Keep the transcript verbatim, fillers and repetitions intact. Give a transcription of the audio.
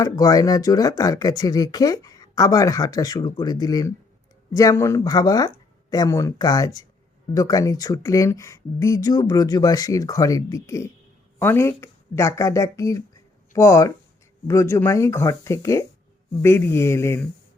গয়না জোড়া তার কাছে রেখে আবার হাঁটা শুরু করে দিলেন। যেমন ভাবা তেমন কাজ। দোকানি ছুটলেন দ্বিজু ব্রজবাসীর ঘরের দিকে। অনেক ডাকাডাকির পর ব্রজমাই ঘর থেকে বেরিয়ে এলেন।